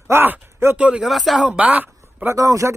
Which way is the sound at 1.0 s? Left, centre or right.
Centre.